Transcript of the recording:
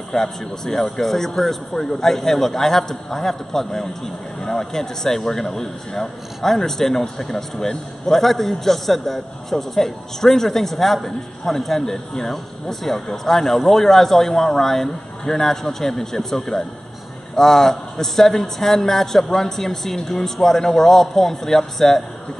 Crapshoot. We'll see how it goes. Say your prayers before you go to bed. Hey, look, I have to plug my own team here. You know, I can't just say we're going to lose. You know, I understand no one's picking us to win. Well, the fact that you just said that shows us. Hey, stranger things have happened, pun intended. You know, we'll see how it goes. I know. Roll your eyes all you want, Ryan. Your national championship. So could I. The 7-10 matchup, Run TMC and Goon Squad. I know we're all pulling for the upset.